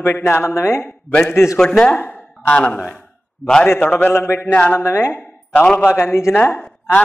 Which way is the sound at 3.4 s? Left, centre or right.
Centre.